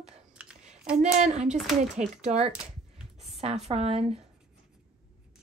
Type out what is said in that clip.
And then I'm just gonna take dark saffron.